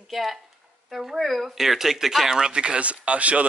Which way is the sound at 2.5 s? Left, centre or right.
Right.